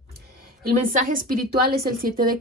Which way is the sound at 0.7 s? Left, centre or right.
Right.